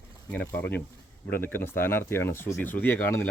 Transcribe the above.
ഇങ്ങനെ പറഞ്ഞു, ഇവിടെ നിൽക്കുന്ന സ്ഥാനാർത്ഥിയാണ് ശ്രുതി, ശ്രുതിയെ കാണുന്നില്ല.